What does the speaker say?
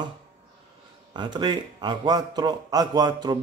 A3, A4, A4.